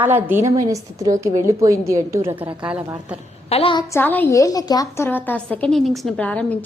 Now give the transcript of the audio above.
చాలా దీనమైన స్థితిలోకి వెళ్లిపోయింది అంటూ రకరకాల వార్తలు. అలా చాలా ఏళ్ల గ్యాప్ తర్వాత సెకండ్ ఇన్నింగ్స్ ని ప్రారంభించారు.